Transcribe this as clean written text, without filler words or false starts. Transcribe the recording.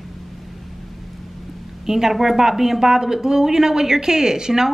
You ain't got to worry about being bothered with glue, you know, with your kids, you know.